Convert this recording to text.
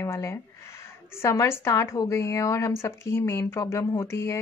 वाले हैं। Summer start हो गई है और हम सबकी ही मेन प्रॉब्लम होती है।